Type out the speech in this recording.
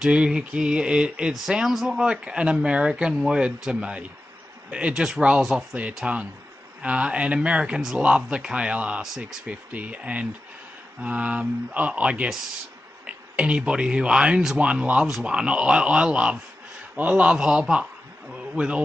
Doohickey, it sounds like an American word to me. It just rolls off their tongue. And Americans love the KLR 650, and I guess anybody who owns one loves one. I love Hopper with all.